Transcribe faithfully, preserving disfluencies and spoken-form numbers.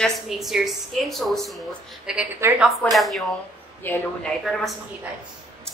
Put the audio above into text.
Just makes your skin so smooth. Like, i-turn off ko lang yung yellow light para mas makita niyo.